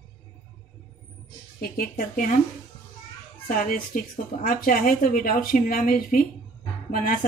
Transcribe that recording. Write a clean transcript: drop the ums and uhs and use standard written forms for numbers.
एक एक करके हम सारे स्टिक्स को, आप चाहे तो विदाउट शिमला मिर्च भी बना सकते।